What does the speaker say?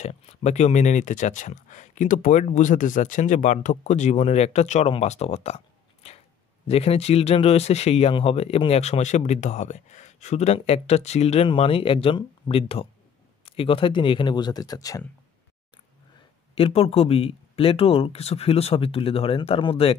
বা কেউ মেনে নিতে চাচ্ছে না। কিন্তু পোয়েট বুঝাতে চাচ্ছেন যে বার্ধক্য জীবনের একটা চরম বাস্তবতা। যেখানে চিলড্রেন রয়েছে সে ইয়াং হবে এবং একসময় সে বৃদ্ধ হবে। সুতরাং একটা চিলড্রেন মানেই একজন বৃদ্ধ, এই কথাই তিনি এখানে বোঝাতে চাচ্ছেন। এরপর কবি প্লেটোর কিছু ফিলোসফি তুলে ধরেন। তার মধ্যে।